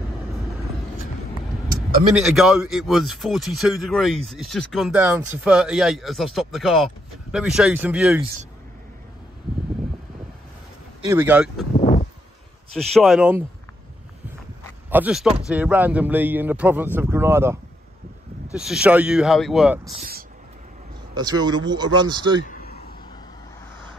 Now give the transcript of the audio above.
A minute ago, it was 42 degrees. It's just gone down to 38 as I stopped the car. Let me show you some views. Here we go. It's just shine on. I've just stopped here randomly in the province of Granada, just to show you how it works. That's where all the water runs to.